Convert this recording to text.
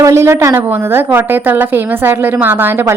പള്ളിയിലോട്ടാണ് പോകുന്നത്. കോട്ടയത്തുള്ള ഫേമസ് ആയിട്ടുള്ള ഒരു മാതാവിന്റെ പള്ളി.